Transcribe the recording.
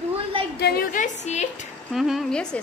Can you guys see it? Yes.